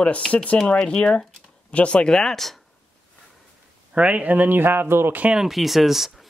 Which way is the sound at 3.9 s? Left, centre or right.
Right.